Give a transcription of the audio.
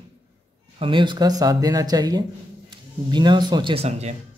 हमें उसका साथ देना चाहिए बिना सोचे समझे।